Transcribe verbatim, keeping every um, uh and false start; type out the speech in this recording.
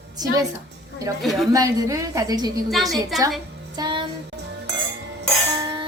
집에서 이렇게 연말들을 다들 즐기고 계시겠죠? 짠해, 짠해. 짠. 짠.